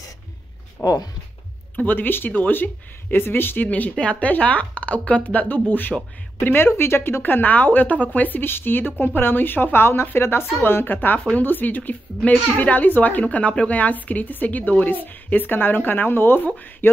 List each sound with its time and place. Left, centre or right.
0.8 s speech: left
1.8 s a woman's voice: left
16.8 s a sound: left